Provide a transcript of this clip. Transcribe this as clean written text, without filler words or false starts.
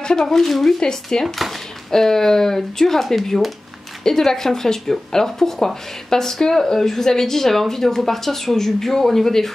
Après par contre j'ai voulu tester du râpé bio et de la crème fraîche bio. Alors pourquoi? Parce que je vous avais dit j'avais envie de repartir sur du bio au niveau des fruits.